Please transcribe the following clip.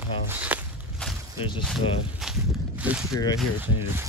House. There's this tree right here, which I need to